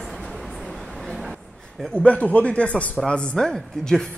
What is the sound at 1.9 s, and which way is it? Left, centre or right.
A man's voice, left.